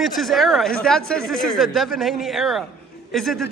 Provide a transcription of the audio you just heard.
It's his era. His dad says this is the Devin Haney era. Is it the